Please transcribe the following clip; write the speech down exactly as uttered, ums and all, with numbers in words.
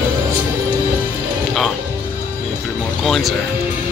Oh, need three more coins there.